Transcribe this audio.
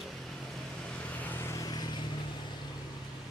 (no speech)